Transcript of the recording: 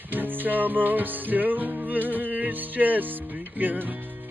It's almost over, it's just begun.